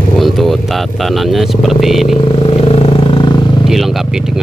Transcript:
Untuk tatanannya seperti ini, dilengkapi dengan